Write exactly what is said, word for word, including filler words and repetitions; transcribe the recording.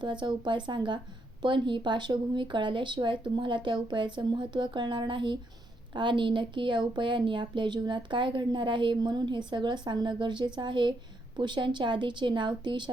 महत्त्वाचा उपाय सांगा. पण ही पार्श्वभूमी कळाल्याशिवाय तुम्हाला त्या उपायाचं महत्त्व कळणार नाही आणि नक्की या उपायाने आपल्या जीवनात काय घडणार आहे, म्हणून हे सगळं सांगणं गरजेचं आहे. पुषांच्या आधीचे नाव तीळ.